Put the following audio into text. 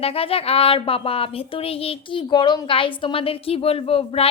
দেখা যাক। আর বাবা, ভেতরে গিয়ে কি গরম গাইস, তোমাদের কি বলবো।